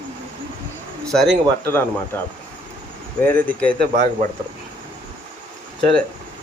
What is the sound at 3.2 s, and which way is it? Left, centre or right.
Speech, centre.